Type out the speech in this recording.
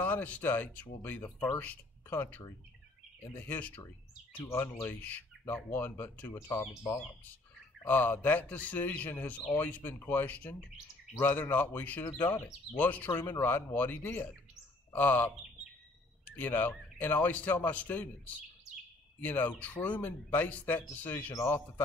United States will be the first country in the history to unleash not one but two atomic bombs. That decision has always been questioned, whether or not we should have done it. Was Truman right in what he did? And I always tell my students, Truman based that decision off the fact